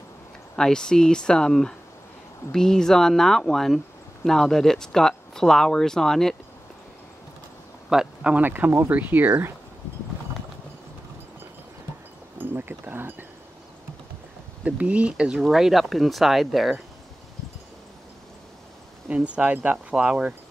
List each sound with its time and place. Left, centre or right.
0.6 s speech: centre
7.9 s speech: centre
8.4 s speech: right
12.4 s a sound: right
14.6 s speech: right
15.4 s speech: centre
19.0 s speech: right